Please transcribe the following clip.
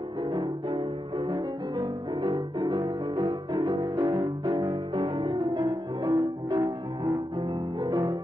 (no speech)